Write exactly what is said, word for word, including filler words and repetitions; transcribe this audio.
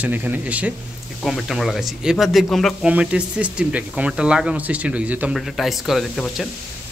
এখানে এসে কমেটটা আমরা লাগাইছি। এবার দেখবো আমরা কমেটের সিস্টেমটা কি, কমেটটা লাগানোর সিস্টেমটা কি। যেহেতু আমরা এটা টাইস করা দেখতে পাচ্ছেন।